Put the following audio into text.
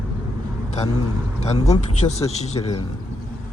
단군 픽처스 시절에는.